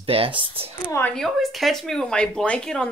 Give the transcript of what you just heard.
Best. Come on, you always catch me with my blanket on.